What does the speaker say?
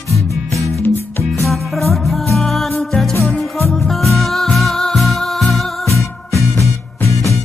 ขับรถผ่านจะชนคนตาย